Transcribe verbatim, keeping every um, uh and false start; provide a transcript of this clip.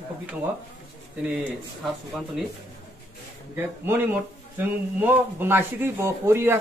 Copy tongo chini sir Sukantoni hingke moni mot chwng mo naisigui bo poriya.